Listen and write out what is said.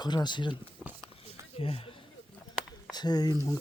브라질은 예, 새인봉.